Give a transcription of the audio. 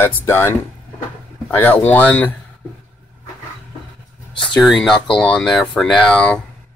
That's done. I got one steering knuckle on there for now.